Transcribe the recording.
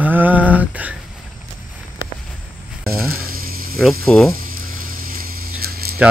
아, 러프. 자,